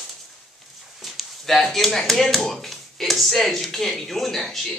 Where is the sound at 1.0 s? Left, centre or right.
Centre.